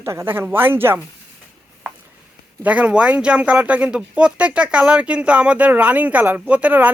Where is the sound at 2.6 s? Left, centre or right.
Centre.